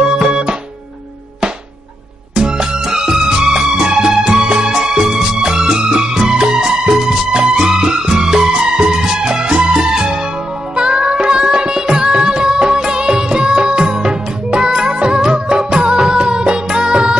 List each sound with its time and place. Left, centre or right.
0.1 s music: right
2.3 s music: right
15.0 s music of bollywood: centre
16.1 s music: right